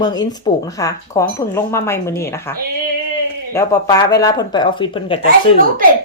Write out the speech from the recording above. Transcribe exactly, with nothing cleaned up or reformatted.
มืองอินสบรุกนะคะ ของเพิ่งลงมาใหม่มื้อนี้นะคะ แล้วป๊าป๊าเวลาเพิ่นไปออฟฟิศเพิ่นก็จะซื้อ Open.